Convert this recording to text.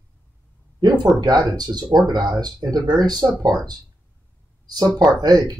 Uniform Guidance is organized into various subparts. Subpart A